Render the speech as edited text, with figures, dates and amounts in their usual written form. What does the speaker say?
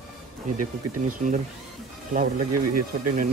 ये देखो कितनी सुंदर फ्लावर लगे हुए हैं छोटे।